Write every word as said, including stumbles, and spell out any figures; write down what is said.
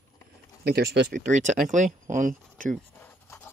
I think there's supposed to be three technically. One, two,